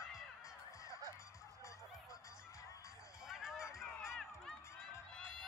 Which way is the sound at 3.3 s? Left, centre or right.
Centre.